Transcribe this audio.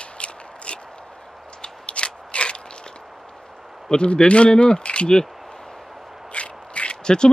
어차피 내년에는 이제 제초.